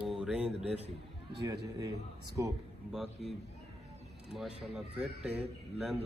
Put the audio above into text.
رینج ݙیسی۔ جی ہاں جی، اے سکوپ۔ باقی ماشاءاللہ فٹ ہے، لینز۔